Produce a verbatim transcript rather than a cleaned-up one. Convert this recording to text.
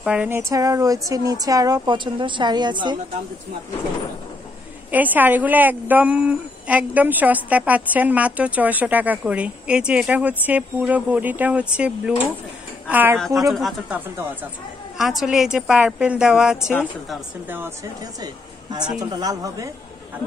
পারেন। এছাড়াও রয়েছে নিচে আরো পছন্দের শাড়ি আছে। এই শাড়িগুলো একদম একদম সস্তা পাচ্ছেন, মাত্র ছয়শো টাকা করে। এই যে এটা হচ্ছে পুরো বডিটা হচ্ছে ব্লু, আর পুরো আঁচলে এই যে পার্পেল দেওয়া আছে, টার্সেল দেওয়া আছে, ঠিক আছে। আর আঁচলটা লাল হবে।